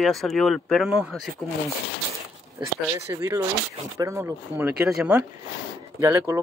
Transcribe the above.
Ya salió el perno, así como está ese birlo ahí, o perno, como le quieras llamar. Ya le coloco.